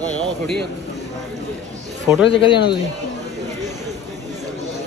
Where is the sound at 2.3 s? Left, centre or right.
Centre.